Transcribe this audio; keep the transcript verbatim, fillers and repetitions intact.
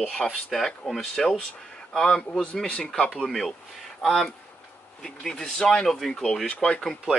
Half stack on the cells um, was missing a couple of mil. Um, the, the design of the enclosure is quite complex.